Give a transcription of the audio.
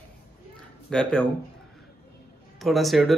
घर पे हूँ, थोड़ा शेड्यूल।